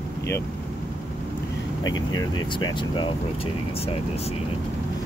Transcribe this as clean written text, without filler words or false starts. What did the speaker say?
Yep. I can hear the expansion valve rotating inside this unit.